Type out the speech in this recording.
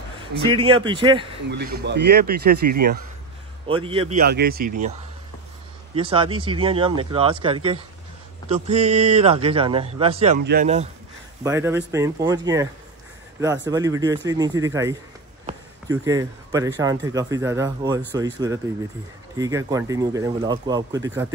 सीढ़ियाँ पीछे, ये पीछे सीढ़ियाँ और ये भी आगे सीढ़ियाँ। ये सारी सीढ़ियाँ जो हमने क्रॉस करके तो फिर आगे जाना है। वैसे हम जो है ना by the way Spain पहुँच गए हैं। रास्ते वाली वीडियो इसलिए नहीं थी दिखाई क्योंकि परेशान थे काफ़ी ज़्यादा और सोई सूरत हुई भी थी। ठीक है, कंटिन्यू करें व्लॉग को, आपको दिखाते।